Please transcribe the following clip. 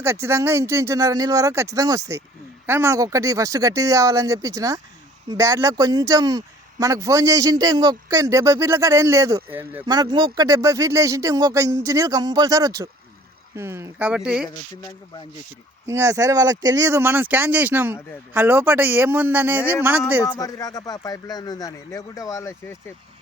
ఖచ్చితంగా ఇంచు ఇంచున్నర నీళ్ళ వరకు ఖచ్చితంగా వస్తాయి. కానీ మనకు ఒక్కటి ఫస్ట్ గట్టిది కావాలని చెప్పి ఇచ్చిన బ్యాడ్ లక్ కొంచెం మనకు ఫోన్ చేసింటే ఇంకొక 70 ఫీట్ల కాడ ఏం లేదు. మనకు ఇంకొక 70 ఫీట్లు వేసింటే ఇంకొక ఇంచు నీళ్ళు కంపల్సరీ వచ్చు. కాబట్టి ఇంకా సరే వాళ్ళకి తెలియదు, మనం స్కాన్ చేసినాం, ఆ లోపల ఏముందనేది మనకు తెలుసు. రాక పైప్ లైన్ ఉందని లేకుంటే వాళ్ళు చేస్తే.